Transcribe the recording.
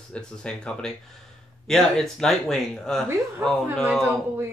It's the same company. Yeah, it's Nightwing. We don't have him, I don't believe.